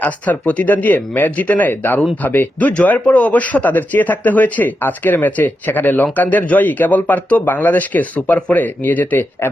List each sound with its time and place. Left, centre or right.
0.0 s speech: left